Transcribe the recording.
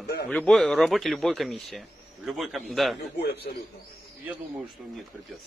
В работе любой комиссии. В любой комиссии. Да. Любой абсолютно. Я думаю, что нет препятствий.